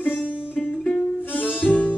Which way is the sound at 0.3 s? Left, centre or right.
Centre.